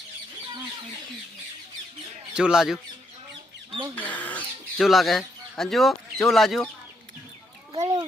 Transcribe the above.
ચેવું લાગ્યું? ચેવું લાગે અંજુ? ચેવું લાગ્યું?